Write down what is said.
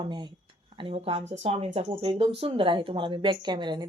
आहेत. आणि हो का, आमचा स्वामींचा फोटो एकदम सुंदर आहे. तुम्हाला मी बॅक कॅमेऱ्याने.